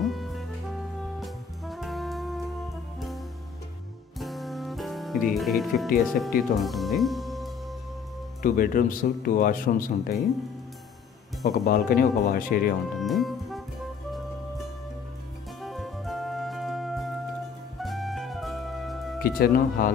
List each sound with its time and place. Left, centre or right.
0.0 s music: centre
4.2 s music: centre
5.9 s speech: centre
8.4 s speech: left
11.5 s speech: left
13.0 s music: centre
15.6 s music: centre
19.2 s speech: left